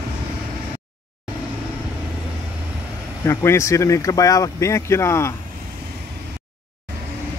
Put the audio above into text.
Tem uma conhecida minha que trabalhava bem aqui na...